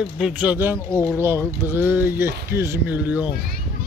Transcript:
Büdcədən oğurladığı 700 milyon.